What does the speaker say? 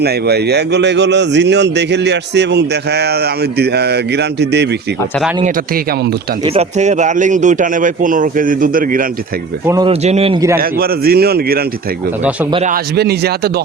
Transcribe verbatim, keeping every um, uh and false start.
নাই ভাই, এগুলো এগুলো জিনিয়ন দেখে নিয়ে আসছি এবং দেখায় আমি গ্যারান্টি দিয়ে বিক্রি করি। আচ্ছা, রানিং এটার থেকে কেমন দুধ টানতে? এটার থেকে রানিং দুই টানে ভাই পনেরো কেজি দুধের গ্যারান্টি থাকবে। পনেরো জেনুইন গ্যারান্টি, একবারে জিনিয়ন গ্যারান্টি থাকবে ভাই। দর্শক ভাইরা আসবে নিজে হাতে।